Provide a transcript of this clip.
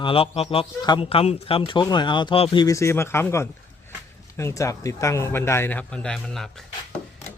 เอาล็อกล็อกล็อกค้ำค้ำค้ำโช้คหน่อยเอาท่อ PVC มาค้ำก่อน เนื่องจากติดตั้งบันไดนะครับ บันไดมันหนัก